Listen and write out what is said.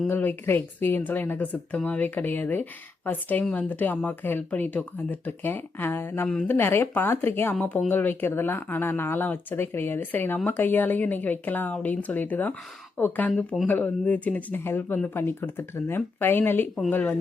பொங்கல் வைக்கிற எக்ஸ்பீரியன்ஸ்லாம் எனக்கு சுத்தமாகவே கிடையாது. ஃபஸ்ட் டைம் வந்துட்டு அம்மாவுக்கு ஹெல்ப் பண்ணிட்டு உட்காந்துட்ருக்கேன். நம்ம வந்து நிறைய பார்த்துருக்கேன் அம்மா பொங்கல் வைக்கிறதெல்லாம், ஆனால் நான்லாம் வச்சதே கிடையாது. சரி, நம்ம கையாலையும் இன்றைக்கி வைக்கலாம் அப்படின்னு சொல்லிட்டு தான் உட்காந்து பொங்கல் வந்து சின்ன சின்ன ஹெல்ப் வந்து பண்ணி கொடுத்துட்டு இருந்தேன். ஃபைனலி பொங்கல் வந்து.